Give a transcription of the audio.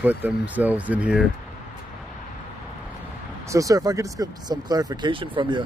Put themselves in here. So, sir, if I could just get some clarification from you.